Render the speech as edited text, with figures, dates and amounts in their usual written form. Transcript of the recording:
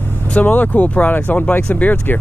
Some other cool products on Bikes and Beards Gear.